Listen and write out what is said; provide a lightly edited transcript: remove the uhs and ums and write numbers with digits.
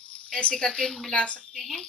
ऐसे करके मिला सकते हैं।